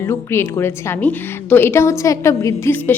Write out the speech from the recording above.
Look create করেছি আমি। তো এটা হচ্ছে একটা বৃদ্ধি।